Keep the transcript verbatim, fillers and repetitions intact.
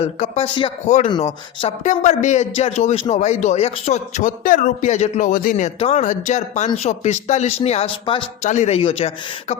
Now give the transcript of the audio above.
કપાસિયા ખોળનો September બે હજાર ચોવીસનો વાયદો એકસો છોતેર રૂપિયા જેટલો વધીને ત્રણ હજાર પાંચસો પિસ્તાલીસની આસપાસ ચાલી રહ્યો છે.